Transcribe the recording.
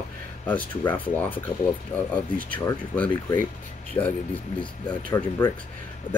us to raffle off a couple of these chargers. Wouldn't that be great? These charging bricks.